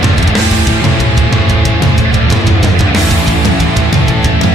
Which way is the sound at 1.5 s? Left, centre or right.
Centre.